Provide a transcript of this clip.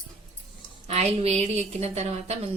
oil వేడి ఎక్కిన తర్వాత మనం